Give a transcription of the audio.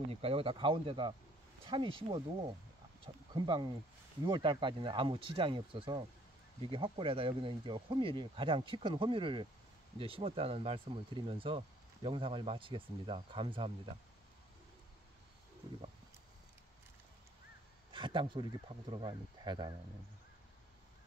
보니까 여기다 가운데다 참이 심어도 금방 6월 달까지는 아무 지장이 없어서 이렇게 헛골에다 여기는 이제 호밀, 가장 키 큰 호밀을 이제 심었다는 말씀을 드리면서 영상을 마치겠습니다. 감사합니다. 뿌리가 다 땅속으로 이렇게 파고 들어가니 대단하네.